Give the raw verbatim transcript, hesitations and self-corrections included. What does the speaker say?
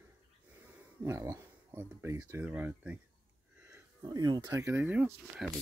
Well, well, let the bees do their own thing. Well, you all take it easy. Have a